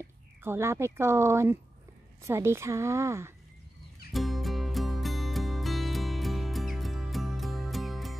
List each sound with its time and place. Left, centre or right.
0.4 s speech: centre
4.1 s music: centre